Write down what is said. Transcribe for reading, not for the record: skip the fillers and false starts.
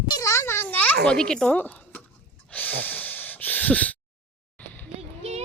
வாங்க. கொதிக்கட்டும்.